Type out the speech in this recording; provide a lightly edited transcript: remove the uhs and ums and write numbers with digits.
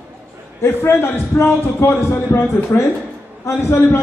A friend that is proud to call the celebrant a friend, and the celebrant.